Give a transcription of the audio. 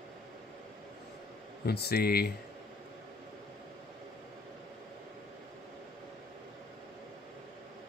Let's see.